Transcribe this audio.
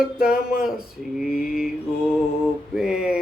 Shri Gopendra.